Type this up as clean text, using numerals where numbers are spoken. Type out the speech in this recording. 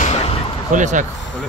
खुले साग।